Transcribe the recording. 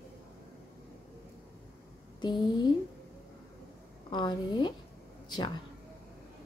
3 और ये 4।